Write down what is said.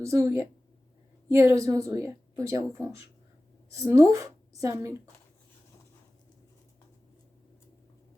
Je rozwiązuję, powiedział wąż. Znów zamilkł.